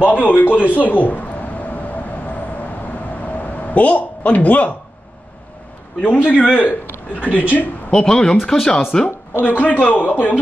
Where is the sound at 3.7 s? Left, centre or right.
Left.